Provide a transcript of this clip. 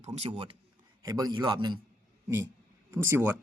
ผมสิโหวตให้เบิ่งอีกรอบหนึ่ง นี่ ผมสิโหวต